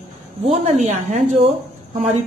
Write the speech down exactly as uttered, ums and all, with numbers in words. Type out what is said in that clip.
वो नलियां हैं जो हमारी।